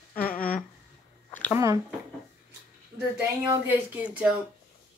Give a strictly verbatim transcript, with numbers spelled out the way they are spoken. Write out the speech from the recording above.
Mm-mm. Come on. The Daniel gets get jump.